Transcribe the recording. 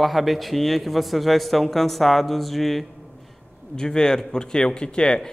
Rabetinha que vocês já estão cansados de ver, porque o que que é?